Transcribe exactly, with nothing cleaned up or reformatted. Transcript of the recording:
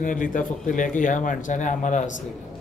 न लिहिता फक्त लिहा की ह्या माणसाने आम्हाला हसलेलं.